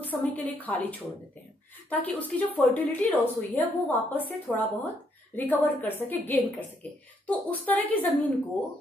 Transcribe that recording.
समय के लिए खाली छोड़ देते हैं ताकि उसकी जो फर्टिलिटी लॉस हुई है वो वापस से थोड़ा बहुत रिकवर कर सके, गेन कर सके। तो उस तरह की जमीन को